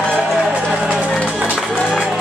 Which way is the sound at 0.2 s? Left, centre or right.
Centre.